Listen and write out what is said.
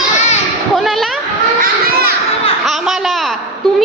कोणाला? आम्हाला. तुम्ही.